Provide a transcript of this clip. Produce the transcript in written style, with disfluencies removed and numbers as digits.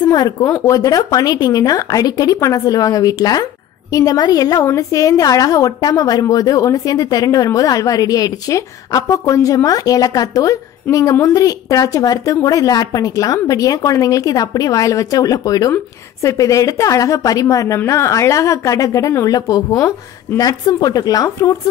இருக்கும். ஒரு தடவை பண்ணிட்டீங்கன்னா அடிக்கடி பண்ண சொல்லுவாங்க வீட்டில். இந்த மாதிரி எல்லாம் ஒன்று சேர்ந்து அழகாக ஒட்டாமல் வரும்போது, ஒன்று சேர்ந்து திரண்டு வரும்போது அல்வா ரெடி ஆயிடுச்சு. அப்போ கொஞ்சமாக ஏலக்காய் தூள், நீங்கள் முந்திரி திராட்சை வறுத்தும் கூட இதில் ஆட் பண்ணிக்கலாம். பட் என் குழந்தைங்களுக்கு இது அப்படியே வாயில் வச்சா உள்ளே போயிடும். ஸோ இப்போ இதை எடுத்து அழகாக பரிமாறினோம்னா அழகாக கட கடன்னு உள்ளே போகும். நட்ஸும் போட்டுக்கலாம், ஃப்ரூட்ஸும்.